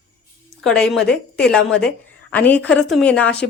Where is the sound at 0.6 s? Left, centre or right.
Centre.